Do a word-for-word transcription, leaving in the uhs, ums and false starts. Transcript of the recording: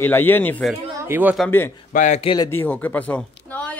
Y la Jennifer. ¿Y vos también? Vaya, ¿qué les dijo? ¿Qué pasó? No, yo